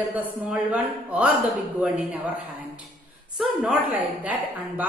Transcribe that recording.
The small one or the big one in our hand. So not like that.